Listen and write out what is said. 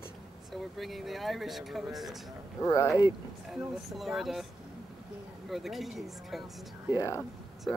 So we're bringing the Irish coast. Right. And the Florida, or the Keys coast. Yeah.